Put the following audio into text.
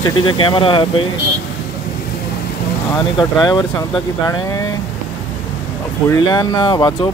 सिटीचे camera आहा पळय, आनी तो ड्रायवर सांगता की ताणें फुडल्यान वाचोवपाक.